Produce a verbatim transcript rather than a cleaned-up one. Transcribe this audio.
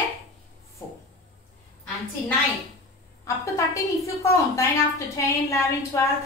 Four. And see nine. Up to thirteen if you count, nine after ten, eleven, twelve,